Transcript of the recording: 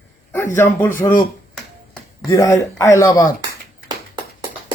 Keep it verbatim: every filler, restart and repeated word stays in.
Example স্বরূপ দিরাইর আইলাবাদ।